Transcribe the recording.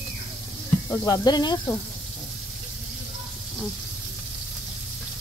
ওকে বাপ ধরে নিয়ে গেছো?